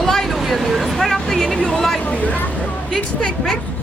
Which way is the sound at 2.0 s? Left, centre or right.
Left.